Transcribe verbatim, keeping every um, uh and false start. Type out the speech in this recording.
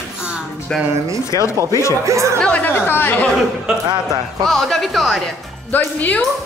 Ah. Dani. Você quer outro palpite? Não, é da Vitória. Ah, tá. Ó, o da Vitória. Dois mil.